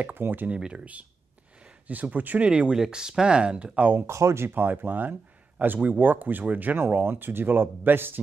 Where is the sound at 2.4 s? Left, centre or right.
Centre.